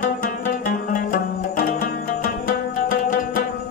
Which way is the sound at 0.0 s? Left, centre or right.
Left.